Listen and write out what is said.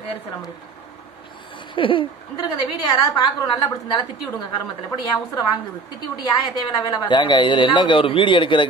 வேறு சொல்ல முடியும். இந்த வீடியோ யாராவது பாக்குறோம் நல்லா பிடிச்சிருந்தாலும் திட்டி விடுங்க. கருமத்துல போட்டு ஏன் உசுர வாங்குது, திட்டி விட்டு ஏன் தேவையில்ல வேலை பார்க்க. ஏங்க இதுல என்னங்க ஒரு வீடியோ எடுக்கிற?